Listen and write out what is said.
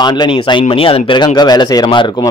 பாண்ட்ல நீங்க சைன் பண்ணி அதன் பிறகு அங்க வேலை செய்யற மாதிரி இருக்கும்.